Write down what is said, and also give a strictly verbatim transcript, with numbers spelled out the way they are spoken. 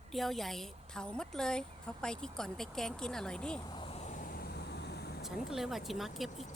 เดียวใหญ่เถาหมดเลย เอาไปที่ก่อนไปแกงกินอร่อยดิ ฉันก็เลยว่าจิมาเก็บอีก.